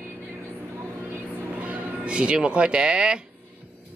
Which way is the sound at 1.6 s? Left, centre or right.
Right.